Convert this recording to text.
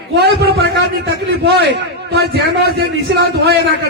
કોઈ પણ પ્રકારની તકલીફ હોય તો જેમાં જે નિષ્ણાત હોય એના.